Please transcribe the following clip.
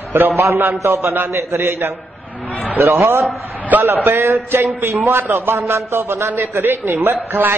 របស់នន្តោបននិករាជហ្នឹង រហូតដល់ពេលចេញពីមាត់របស់នន្តោបននិករាជ និមិត្តคล้าย។